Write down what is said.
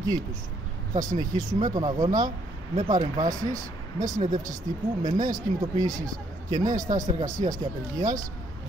Τους. Θα συνεχίσουμε τον αγώνα με παρεμβάσεις, με συνεντεύξεις τύπου, με νέες κινητοποιήσεις και νέες στάσεις εργασίας και απεργίας.